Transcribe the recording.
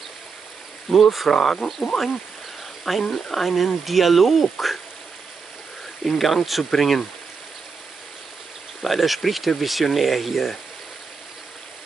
Nur Fragen, um einen Dialog in Gang zu bringen. Leider spricht der Visionär hier.